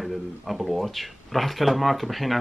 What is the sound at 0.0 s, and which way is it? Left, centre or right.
Speech, centre.